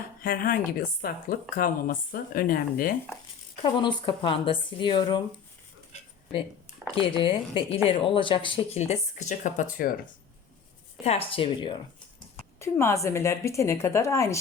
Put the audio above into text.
Herhangi bir ıslaklık kalmaması önemli. Kavanoz kapağını da siliyorum ve geri ve ileri olacak şekilde sıkıca kapatıyorum. Ters çeviriyorum. Tüm malzemeler bitene kadar aynı.